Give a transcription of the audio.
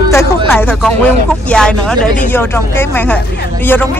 Tới khúc này thôi, còn nguyên một khúc dài nữa để đi vô trong cái màn hình, đi vô trong cái.